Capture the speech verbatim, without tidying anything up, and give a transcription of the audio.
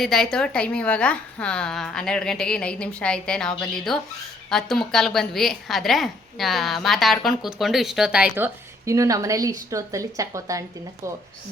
ಇದಾಯಿತು. ಟೈಮ್ ಇವಾಗ ಆ, ಹನ್ನೆರಡು ಗಂಟೆಗೆ ಇನ್ನು ಐದು ನಿಮಿಷ ಐತೆ. ನಾವು ಬಂದಿದ್ದು ಹತ್ತು ಮುಕ್ಕಾಲಿಗೆ ಬಂದ್ವಿ. ಆದರೆ ಮಾತಾಡ್ಕೊಂಡು ಕೂತ್ಕೊಂಡು ಇಷ್ಟೊತ್ತಾಯಿತು. ಇನ್ನು ನಮ್ಮನೇಲಿ ಇಷ್ಟೊತ್ತಲ್ಲಿ ಚಕ್ಕೋತ ಹಣ್ಣು ತಿನ್ನಕ್ಕೂ.